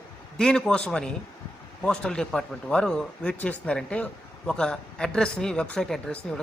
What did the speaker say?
దీనికోసమని postal department వారు wait చేస్తున్నారంటే ఒక అడ్రస్ని, వెబ్సైట్ అడ్రస్ని ఇవ్వడం.